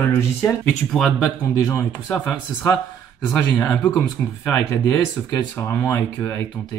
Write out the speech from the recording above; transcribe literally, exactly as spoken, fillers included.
Le logiciel, mais tu pourras te battre contre des gens et tout ça. Enfin, ce sera, ce sera génial. Un peu comme ce qu'on peut faire avec la D S, sauf que là, tu seras vraiment avec, euh, avec ton téléphone.